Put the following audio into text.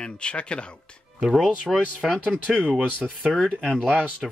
And check it out. The Rolls-Royce Phantom II was the third and last of